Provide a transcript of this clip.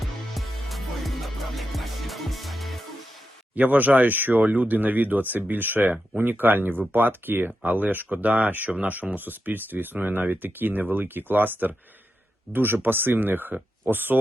В бою направлять наші душі. Я вважаю, що люди на відео — це більше унікальні випадки, але шкода, що в нашому суспільстві існує навіть такий невеликий кластер дуже пасивних особ.